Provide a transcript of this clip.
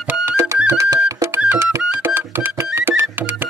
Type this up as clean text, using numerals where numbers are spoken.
(no speech)